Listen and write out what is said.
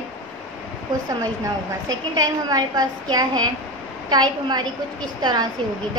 को समझना होगा। सेकंड टाइम हमारे पास क्या है, टाइप हमारी कुछ इस तरह से होगी।